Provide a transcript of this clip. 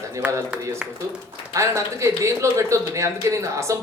ధన్యవాదాలు తెలియజేసుకుంటూ, ఆయన అందుకే దేంట్లో పెట్టొద్దు. నేను అందుకే.